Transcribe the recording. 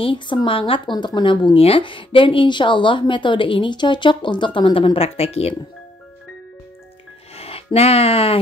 Semangat untuk menabungnya, dan insya Allah metode ini cocok untuk teman-teman praktekin. Nah,